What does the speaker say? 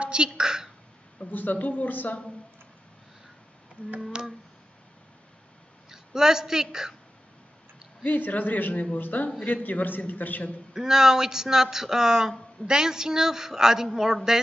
Thick. Густоту ворса. Less thick. Видите, разреженный ворс, да? Редкие ворсинки торчат. Now it's not dense enough, adding more.